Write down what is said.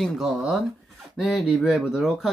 건을 리뷰해 보도록.